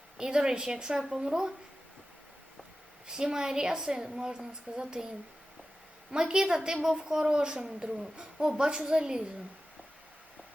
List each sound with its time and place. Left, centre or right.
0.2 s a woman's voice: centre
3.1 s a woman's voice: centre